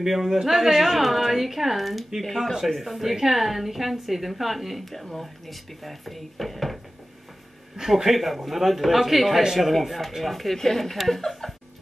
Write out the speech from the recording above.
Behind those No, they daisies are. You can. Yeah, You can't see your You can see them, can't you? Get them off. It needs to be bare feet, yeah. We'll keep that one. I don't delete it in I'll keep it. case the other one fucks up. I'll keep it in case.